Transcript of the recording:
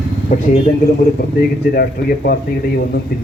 പക്ഷേ ഏതെങ്കിലും ഒരു പ്രത്യേകിച്ച് രാഷ്ട്രീയ പാർട്ടിയുടെയോ ഒന്നും.